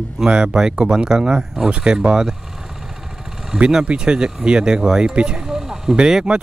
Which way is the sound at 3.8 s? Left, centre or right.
Centre.